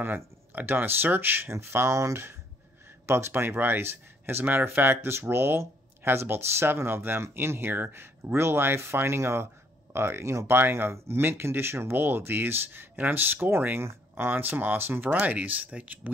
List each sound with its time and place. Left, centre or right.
0.0 s speech: right
1.5 s speech: right
1.9 s speech: right
3.1 s speech: right
3.4 s speech: right
5.6 s a sound: right
6.2 s speech: right
12.9 s speech: right